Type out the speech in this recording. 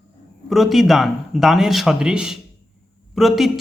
প্রতিদান, দানের সদৃশ।